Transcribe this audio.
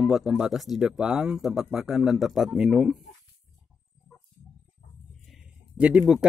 Membuat pembatas di depan, tempat makan dan tempat minum. Jadi bukan.